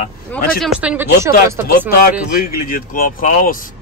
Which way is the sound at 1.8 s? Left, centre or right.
Left.